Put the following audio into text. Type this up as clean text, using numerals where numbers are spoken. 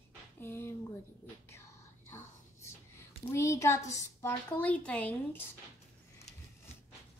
And what do we got else? We got the sparkly things.